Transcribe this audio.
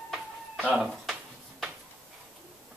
Áno.